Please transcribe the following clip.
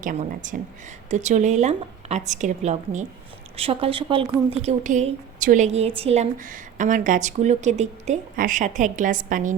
কেমন আছেন? তো চলে এলাম আজকের ব্লগ নিয়ে। সকাল সকাল ঘুম থেকে উঠে চলে গিয়েছিলাম আমার গাছগুলোকে দেখতে, আর সাথে এক গ্লাস পানি।